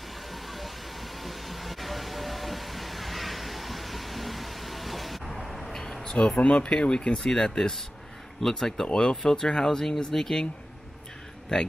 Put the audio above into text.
So from up here we can see that this looks like the oil filter housing is leaking. That